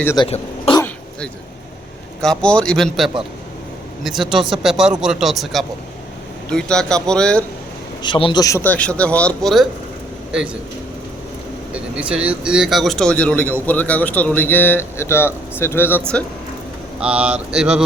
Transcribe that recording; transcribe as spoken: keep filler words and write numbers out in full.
এই যে দেখেন, এই যে কাপড় ইভেন পেপার, নিচেরটা হচ্ছে পেপার, উপরেরটা হচ্ছে কাপড়। দুইটা কাপড়ের সামঞ্জস্যতা একসাথে হওয়ার পরে এই যে এই যে নিচে দিয়ে কাগজটা ওই যে রোলিংয়ে, উপরের কাগজটা রোলিংয়ে এটা সেট হয়ে যাচ্ছে। আর এইভাবে।